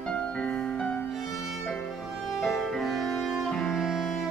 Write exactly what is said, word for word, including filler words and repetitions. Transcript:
(no speech)